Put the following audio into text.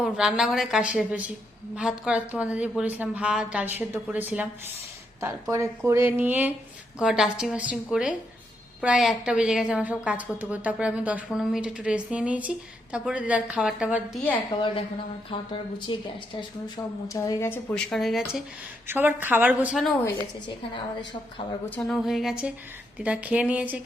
রান্নাঘরে কাজ সেরে ফেলেছি। ভাত করার তোমাদের যে বলেছিলাম, ভাত ডাল সেদ্ধ করেছিলাম, তারপরে করে নিয়ে ঘর ডাস্টিং ফাস্টিং করে প্রায় 1টা বেজে গেছে আমার সব কাজ করতে করতে। তারপরে আমি 10-15 মিনিট একটু রেস্ট নিয়ে নিয়েছি। তারপরে দিদার খাবার টাবার দিয়ে একেবারে দেখুন আমার খাবার টাবার গুছিয়ে গ্যাস ট্যাসগুলো সব মোছা হয়ে গেছে, পরিষ্কার হয়ে গেছে, সবার খাবার গোছানোও হয়ে গেছে। সেখানে আমাদের সব খাবার গোছানো হয়ে গেছে, দিদা খেয়ে নিয়েছে।